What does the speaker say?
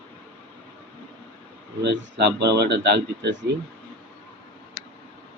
আমরা স্ল্যাব বরাবর একটা দাগ দিতেছি।